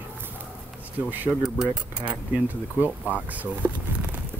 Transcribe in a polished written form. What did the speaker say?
Still sugar brick packed into the quilt box, so.